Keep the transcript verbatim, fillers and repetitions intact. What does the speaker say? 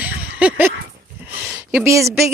You'll be as big.